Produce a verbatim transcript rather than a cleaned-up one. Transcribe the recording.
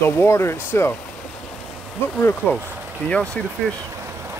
The water itself. Look real close. Can y'all see the fish?